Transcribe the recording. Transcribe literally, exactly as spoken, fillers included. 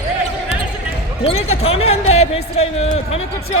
공 일단 가면 안 돼. 베이스라인은 가면 끝이야.